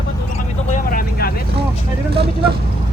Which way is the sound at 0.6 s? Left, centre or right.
Left.